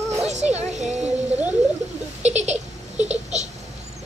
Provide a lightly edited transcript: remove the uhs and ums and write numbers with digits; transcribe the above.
Washing our hands.